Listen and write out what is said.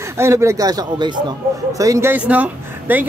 Ayun na pinagkasya ko guys, no. So yun guys, no. Thank you.